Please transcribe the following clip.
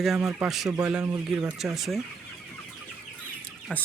আমার 500 ব্রয়লার মুরগির বাচ্চা আছে।